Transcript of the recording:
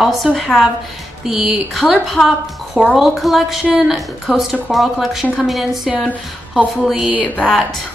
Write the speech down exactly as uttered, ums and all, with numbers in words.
Also have the ColourPop Coral Collection, Coast to Coral Collection coming in soon. Hopefully that